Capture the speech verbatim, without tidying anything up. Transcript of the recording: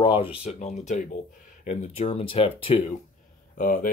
Mirages sitting on the table, and the Germans have two. Uh, they